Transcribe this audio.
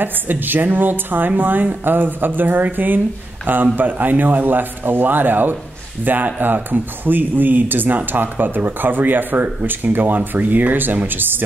That's a general timeline of the hurricane, but I know I left a lot out that completely does not talk about the recovery effort, which can go on for years and which is still.